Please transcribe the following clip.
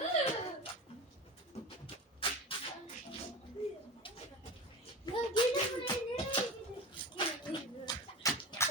Ya gelin buraya, nereye gidiyorsunuz?